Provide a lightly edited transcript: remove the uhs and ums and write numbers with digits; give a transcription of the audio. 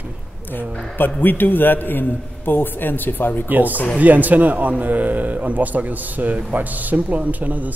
But we do that in both ends, if I recall correctly. The antenna on Vostok is quite simpler antenna.